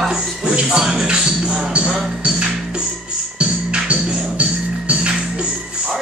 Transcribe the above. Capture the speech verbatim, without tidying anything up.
Where'd you find this?